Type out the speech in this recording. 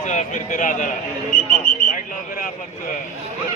फिरते राहा जरा, साईडला उभे राहा पंच.